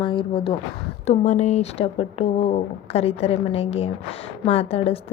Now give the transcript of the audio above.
ಆಗಿರ್ಬೋದು, ತುಂಬಾ ಇಷ್ಟಪಟ್ಟು ಕರೀತಾರೆ ಮನೆಗೆ, ಮಾತಾಡಿಸ್ತಾರೆ.